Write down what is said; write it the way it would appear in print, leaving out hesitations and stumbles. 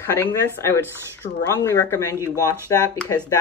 Cutting this, I would strongly recommend you watch that because